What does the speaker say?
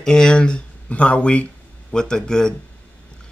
End my week with a good